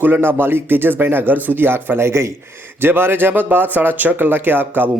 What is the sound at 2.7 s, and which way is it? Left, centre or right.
Speech, right.